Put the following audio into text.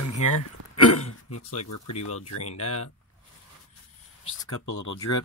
Here, looks like we're pretty well drained out. Just a couple little drips.